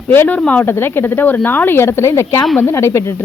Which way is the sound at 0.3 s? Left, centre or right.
Left.